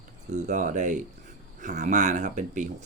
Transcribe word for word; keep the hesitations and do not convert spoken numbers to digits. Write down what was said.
คือก็ได้ หามานะครับเป็นปี